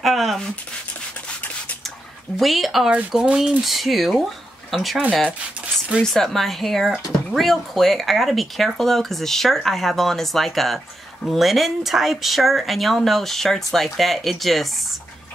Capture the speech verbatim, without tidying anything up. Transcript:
Um, we are going to, I'm trying to spruce up my hair real quick. I gotta be careful though, because the shirt I have on is like a linen type shirt, and y'all know shirts like that, it just,